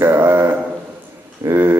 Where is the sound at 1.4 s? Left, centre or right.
Right.